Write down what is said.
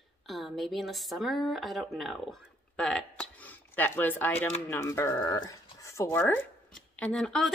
Maybe in the summer, I don't know. But that was item number 4. And then, oh,